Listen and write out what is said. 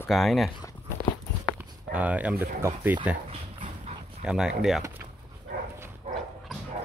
Cái này. Em được cọc tịt này. Em này cũng đẹp.